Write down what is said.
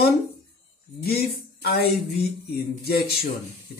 Give IV injection. It